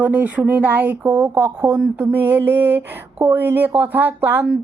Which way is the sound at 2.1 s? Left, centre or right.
Right.